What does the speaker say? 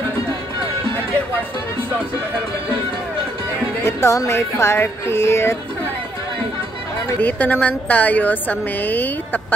Ito may fire pit. Dito naman tayo sa may tapat.